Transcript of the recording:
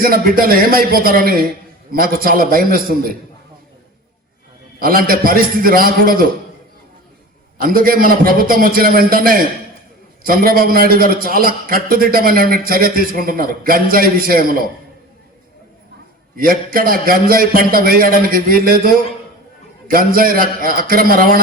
బిడ్డలు ఏమైపోతారని మాకు చాలా భయం వేస్తుంది. అలాంటి పరిస్థితి రాకూడదు. అందుకే మన ప్రభుత్వం వచ్చిన వెంటనే చంద్రబాబు నాయుడు గారు చాలా కట్టుదిట్టమైన చర్య తీసుకుంటున్నారు గంజాయి విషయంలో. ఎక్కడ గంజాయి పంట వేయడానికి వీల్లేదు, గంజాయి అక్రమ రవాణా.